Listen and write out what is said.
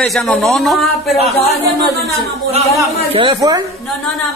Decía no, no, no. Pero ya no. ¿Qué le fue? No, no, nada.